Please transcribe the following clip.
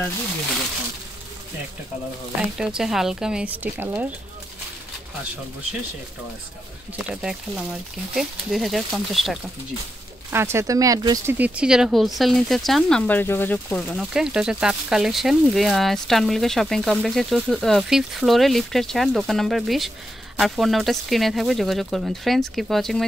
আসবে 2050। একটা কালার হবে। একটা হচ্ছে হালকা মিষ্টি কালার, আর সর্বশেষ একটা অরেঞ্জ কালার, যেটা দেখালাম আর কি। ওকে, 2050 টাকা। জি। আচ্ছা, তো আমি অ্যাড্রেসটি দিচ্ছি, যারা হোলসেল নিতে চান নাম্বারে যোগাযোগ করবেন। ওকে, এটা হচ্ছে তাঁত collection, eastern Mallika shopping কমপ্লেক্সের ফিফথ ফ্লোরে, লিফটের 4, দোকান নাম্বার 20, আর ফোন নাম্বারটা স্ক্রিনে থাকবে, যোগাযোগ করবেন। Friends, keep watching my.